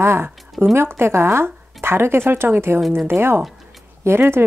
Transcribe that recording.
음역대가 다르게 설정이 되어 있는데요. 예를